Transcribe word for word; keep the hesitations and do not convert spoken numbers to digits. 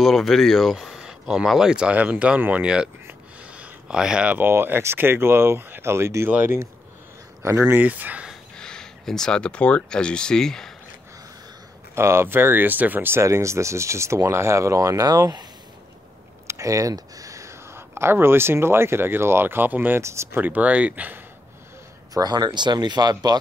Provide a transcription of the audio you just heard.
Little video on my lights. I haven't done one yet. I have all X K Glow L E D lighting underneath, inside the port, as you see. Uh, various different settings. This is just the one I have it on now. And I really seem to like it. I get a lot of compliments. It's pretty bright. For a hundred seventy-five bucks.